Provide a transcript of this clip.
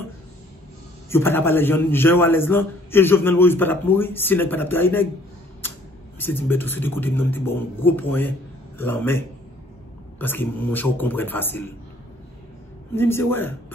Yo pa t ap alèz jan yo alèz lan, e Jovenel Moïse pa t ap mouri si nèg pa t ap trayi nèg. Misye di m, Bertho, si w te kote m nan, m te ba w yon gwo ponyen lanmen. Paske monchè ou konprann fasil. M di misye wè.